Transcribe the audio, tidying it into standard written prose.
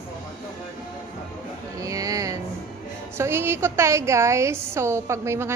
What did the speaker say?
Ayan. So, iikot tayo, guys. So, pag may mga